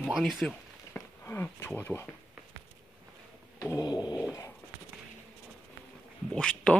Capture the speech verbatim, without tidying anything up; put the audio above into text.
많이 있어요. 좋아, 좋아. 오, 멋있다.